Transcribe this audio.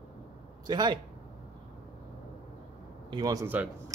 Say hi. He wants inside.